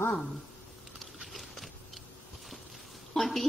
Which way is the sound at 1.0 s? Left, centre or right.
Centre.